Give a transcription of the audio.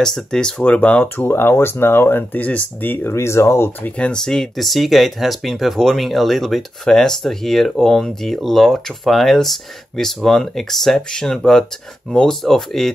Tested this for about 2 hours now, and this is the result. We can see the Seagate has been performing a little bit faster here on the larger files, with one exception, but most of it